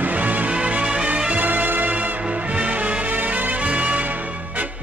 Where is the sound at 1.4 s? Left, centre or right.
Right.